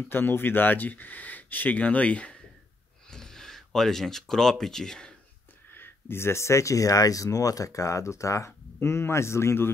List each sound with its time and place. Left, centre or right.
0.1 s speech: left
3.1 s speech: centre
5.7 s speech: left
8.7 s a man's voice: left